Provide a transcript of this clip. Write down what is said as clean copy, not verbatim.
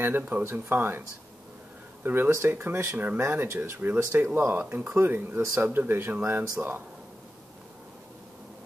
And imposing fines. The Real Estate Commissioner manages real estate law, including the Subdivision Lands Law.